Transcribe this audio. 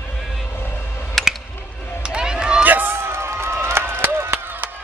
Yes!